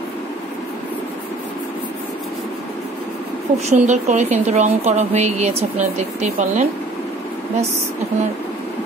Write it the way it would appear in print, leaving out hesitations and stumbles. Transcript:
খুব সুন্দর করে কিন্তু রং করা হয়ে গিয়েছে, আপনারা দেখতেই পারলেন। ব্যাস, এখন আর।